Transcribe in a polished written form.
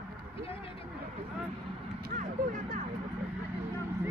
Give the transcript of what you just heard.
Hai, tu ia da.